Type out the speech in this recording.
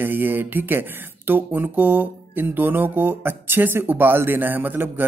चाहिए, ठीक है। तो उनको, इन दोनों को अच्छे से उबाल देना है, मतलब।